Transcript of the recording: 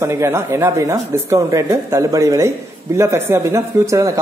பண்ணிக்க வேணாம். என்ன அப்படின்னா டிஸ்கவுண்ட் ரேட்டு, தள்ளுபடி விலை. Bill of exchange அப்படின்னா ஃபியூச்சர்.